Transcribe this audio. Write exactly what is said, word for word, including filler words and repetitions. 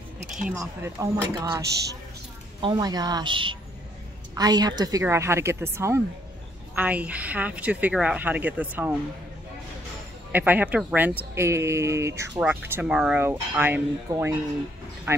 It came off of it. Oh my gosh. Oh my gosh. I have to figure out how to get this home. I have to figure out how to get this home. If I have to rent a truck tomorrow, I'm going, I'm